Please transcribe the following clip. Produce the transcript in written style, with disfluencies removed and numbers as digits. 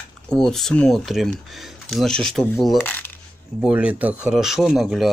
Вот, смотрим. Значит, чтобы было более так хорошо, наглядно.